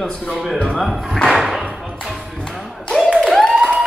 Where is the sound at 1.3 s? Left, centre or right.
Centre.